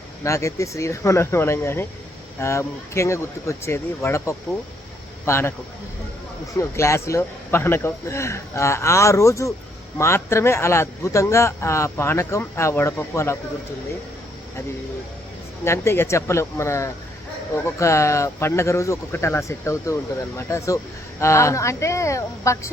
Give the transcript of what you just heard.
నాకైతే శ్రీరామనవమి అనగానే ముఖ్యంగా గుర్తుకొచ్చేది వడపప్పు, పానకం, గ్లాసులో పానకం. ఆ రోజు మాత్రమే అలా అద్భుతంగా ఆ పానకం, ఆ వడపప్పు అలా కుదురుతుంది. అది అంతే ఇక చెప్పలేం. మన ఒక్కొక్క పండగ రోజు ఒక్కొక్కటి అలా సెట్ అవుతూ ఉంటుంది అనమాట. సో అవును, అంటే భక్ష.